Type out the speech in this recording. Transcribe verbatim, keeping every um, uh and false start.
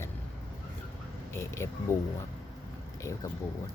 เอ เอฟ Blue ครับ เอ เอฟ กับ Blue.